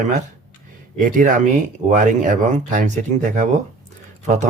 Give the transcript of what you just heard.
Timer. এটির আমি wiring এবং টাইম সেটিং দেখাবো। প্রথম।